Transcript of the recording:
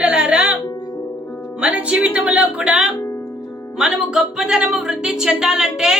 బిడ్డలారా, మన జీవితంలో కూడా మనము గొప్పతనము వృద్ధి చెందాలంటే.